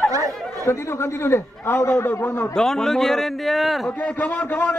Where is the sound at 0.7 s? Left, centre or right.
Left.